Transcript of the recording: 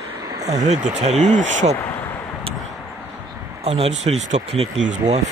I heard the tattoo shop. Oh no, I just heard he stopped connecting his Wi-Fi.